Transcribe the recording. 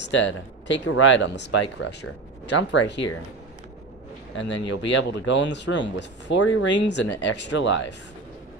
Instead, take a ride on the Spike Crusher. Jump right here, and then you'll be able to go in this room with 40 rings and an extra life.